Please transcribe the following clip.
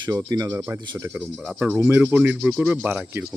3000, 3500 টাকা রুম ভাড়া। আপনার রুমের উপর নির্ভর করবে ভাড়া কীরকম।